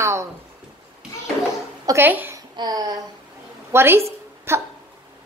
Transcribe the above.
Okay. What is P?